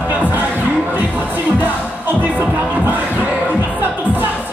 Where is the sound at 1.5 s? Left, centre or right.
Right.